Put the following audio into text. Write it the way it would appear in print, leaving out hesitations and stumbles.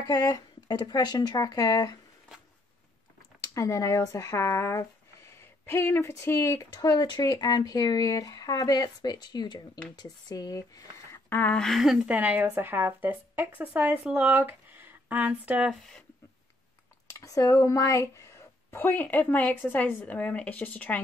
A depression tracker, and then I also have pain and fatigue, toiletry and period habits, which you don't need to see. And then I also have this exercise log and stuff. So my point of my exercises at the moment is just to try and